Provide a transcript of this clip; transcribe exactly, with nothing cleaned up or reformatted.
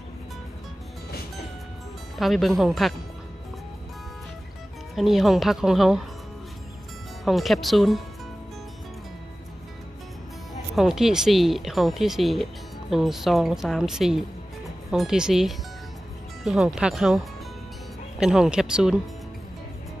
พาไปเบิ่งห้องพัก อันนี้ห้องพักของเฮา ห้องแคปซูล ห้องที่สี่ห้องที่สี่หนึ่งสองสามสี่ ห้องที่สี่ คือห้องพักเฮา เป็นห้องแคปซูล